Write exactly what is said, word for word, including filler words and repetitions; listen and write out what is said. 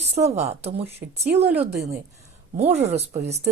Слова, тому що тіло людини може розповісти.